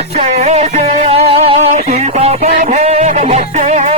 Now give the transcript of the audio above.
Baba.